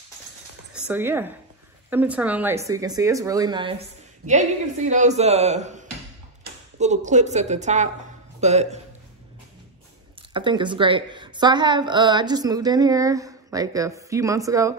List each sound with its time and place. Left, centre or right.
0.8 s a woman's voice: centre
10.3 s a woman's voice: centre